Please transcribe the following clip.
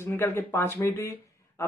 निकल के 5 मिनट ही।